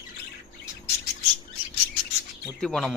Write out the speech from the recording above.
முத்தி போன.